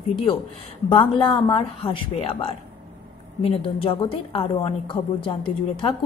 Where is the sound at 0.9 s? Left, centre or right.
Centre.